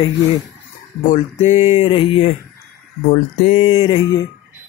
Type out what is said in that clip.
रहिए, बोलते रहिए, बोलते रहिए।